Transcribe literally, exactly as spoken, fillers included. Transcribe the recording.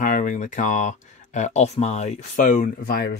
Hiring the car uh, off my phone via